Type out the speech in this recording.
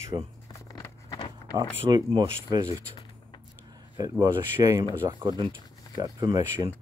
Absolute must visit. It was a shame as I couldn't get permission.